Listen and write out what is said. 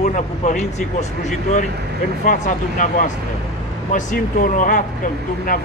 Cu părinții, cu slujitori, în fața dumneavoastră. Mă simt onorat că dumneavoastră.